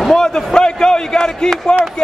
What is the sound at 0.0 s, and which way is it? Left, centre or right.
A man's voice, centre.